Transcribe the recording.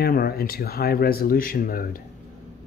Camera into high resolution mode.